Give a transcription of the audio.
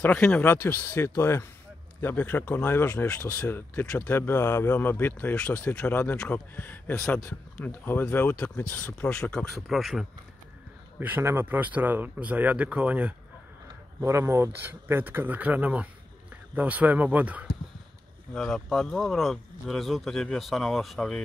Strahinja, vratio si se i to je, ja bih rekao, najvažnije što se tiče tebe, a veoma bitno i što se tiče Radničkog. E sad, ove dve utakmice su prošle kako su prošle. Više nema prostora za jadikovanje. Moramo od petka da krenemo da osvojimo bodove. Da, pa dobro, rezultat je bio stvarno loš, ali